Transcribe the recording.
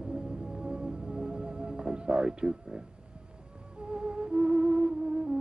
I'm sorry too, Fred.